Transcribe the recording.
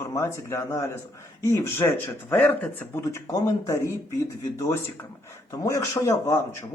Інформації для аналізу. І вже четверте, це будуть коментарі під відосиками. Тому якщо я вам чому